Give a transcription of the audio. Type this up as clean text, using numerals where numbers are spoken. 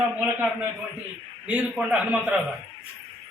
మూలకారుడైనటువంటి నీరుకొండ హనుమంతరావు గారు.